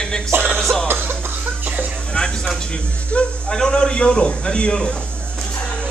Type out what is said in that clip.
Nick started us off. And I just have to. I don't know how to yodel. How do you yodel?